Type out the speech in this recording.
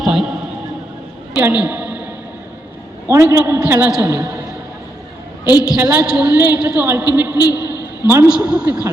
পায়। জানি অনেক রকম খেলা চলে, এই খেলা চললে এটা তো আলটিমেটলি মানুষের পক্ষে খারাপ।